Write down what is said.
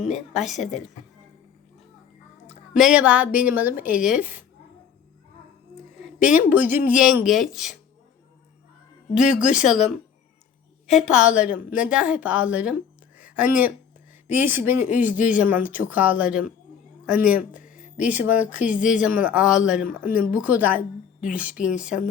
Başlayalım. Merhaba, benim adım Elif. Benim burcum yengeç. Duygusalım. Hep ağlarım. Neden hep ağlarım? Hani birisi beni üzdüğü zaman çok ağlarım. Hani birisi bana kızdığı zaman ağlarım. Hani bu kadar dürüst bir insanım.